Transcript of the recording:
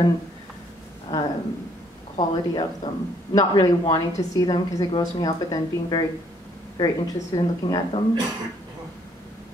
Quality of them. Not really wanting to see them because they gross me out, but then being very, very interested in looking at them.